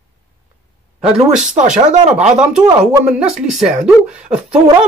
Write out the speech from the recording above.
هاد لويس 16 هذا راه بعظمته راه هو من الناس اللي ساعدوا الثورة.